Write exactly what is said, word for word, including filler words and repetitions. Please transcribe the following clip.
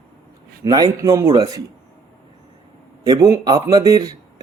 Ninth নম্বর রাশি এবং আপনাদের।